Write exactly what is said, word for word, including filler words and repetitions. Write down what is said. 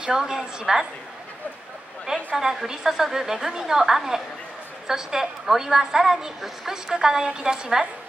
表現します。天から降り注ぐ恵みの雨、そして森はさらに美しく輝き出します。